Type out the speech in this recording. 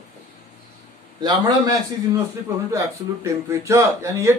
Lambda max is inversely proportional to absolute temperature, यानी ये।